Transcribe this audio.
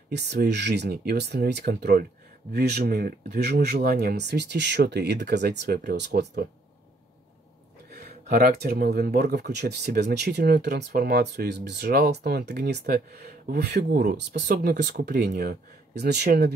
Из своей жизни и восстановить контроль, движимый желанием свести счеты и доказать свое превосходство. Характер Мелвин Борга включает в себя значительную трансформацию из безжалостного антагониста в фигуру, способную к искуплению. Изначально.